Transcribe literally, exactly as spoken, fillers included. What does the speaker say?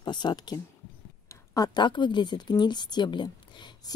Посадки. А так выглядит гниль стебля.